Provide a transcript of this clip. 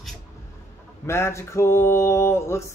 Magical, looks